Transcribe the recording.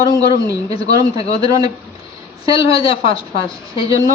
গরম গরম নিই, বেশ গরম থাকে ওদের, মানে সেল হয়ে যায় ফার্স্ট ফার্স্ট, সেই জন্য।